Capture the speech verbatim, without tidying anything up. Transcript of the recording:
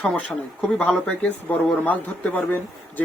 সমস্যা নেই, খুবই ভালো প্যাকেজ, বড় বড় মাছ ধরতে পারবেন। যে।